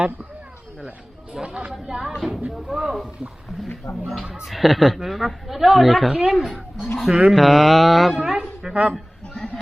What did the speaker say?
บ นี่ครับ ครับ ครับ.